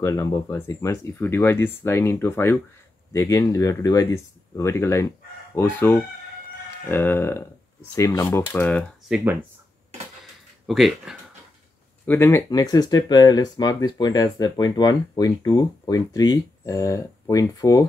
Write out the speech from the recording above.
Number of segments. If you divide this line into 5, again we have to divide this vertical line also same number of segments. Okay, then next step, let's mark this point as 0.1, 0.2, 0.3, 0.4.